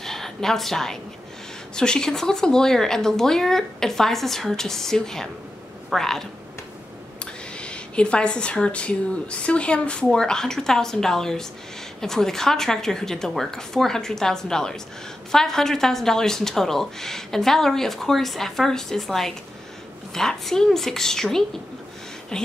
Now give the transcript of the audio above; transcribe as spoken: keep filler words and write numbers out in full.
Now it's dying. So she consults a lawyer, and the lawyer advises her to sue him, Brad. He advises her to sue him for a hundred thousand dollars and for the contractor who did the work, four hundred thousand dollars, five hundred thousand dollars in total. And Valerie, of course, at first is like, that seems extreme. And